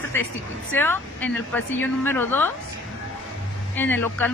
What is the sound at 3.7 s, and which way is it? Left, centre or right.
Speech, centre.